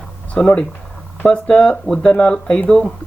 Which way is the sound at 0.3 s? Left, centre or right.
Left.